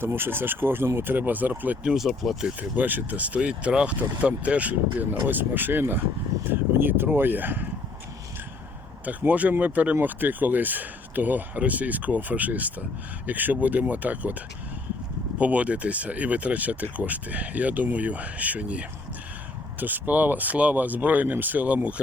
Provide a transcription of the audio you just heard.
Тому що це ж кожному треба зарплатню заплатити. Бачите, стоїть трактор, там теж людина, ось машина, в ній троє. Так можемо ми перемогти колись того російського фашиста, якщо будемо так от поводитися і витрачати кошти? Я думаю, що ні. То слава, слава Збройним силам України.